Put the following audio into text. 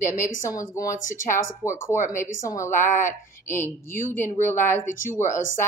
That maybe someone's going to child support court. Maybe someone lied and you didn't realize that you were a